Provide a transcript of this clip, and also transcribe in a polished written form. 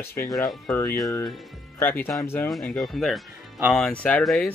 Just figure it out for your crappy time zone and go from there. On Saturdays,